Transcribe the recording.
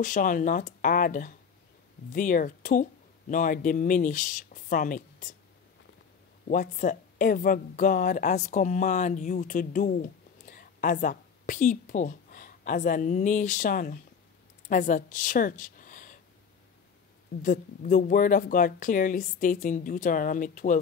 Shalt not add thereto nor diminish from it. Whatsoever God has commanded you to do as a people, as a nation, as a church, the word of God clearly states in Deuteronomy 12.